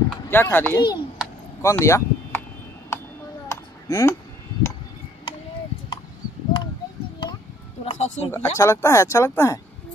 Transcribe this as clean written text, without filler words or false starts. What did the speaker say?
क्या खा रही है? कौन दिया? अच्छा लगता है, अच्छा लगता है।